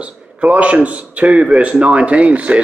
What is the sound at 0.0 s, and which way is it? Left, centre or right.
Speech, right.